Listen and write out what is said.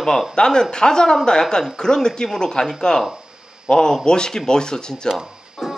막 나는 다 잘한다 약간 그런 느낌으로 가니까 와, 멋있긴 멋있어 진짜.